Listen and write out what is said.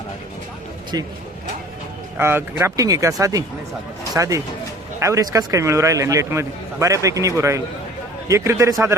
ठीक. ग्राफ्टिंग आहे का साधी? साधी. ॲव्हरेज कसं काय मिळू राहिलं लेटमध्ये? बऱ्यापैकी निघू राहिलं. एकरी तरी साधारण.